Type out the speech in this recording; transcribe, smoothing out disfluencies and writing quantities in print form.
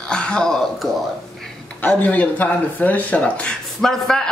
Oh God. I didn't even get the time to finish. Shut up. Matter of fact,